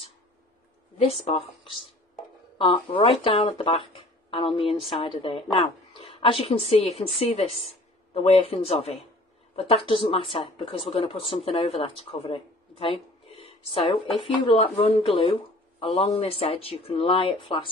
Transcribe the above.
This box are right down at the back and on the inside of there. Now, as you can see this, the workings of it, but that doesn't matter because we're going to put something over that to cover it, okay? So if you run glue along this edge, you can lie it flat.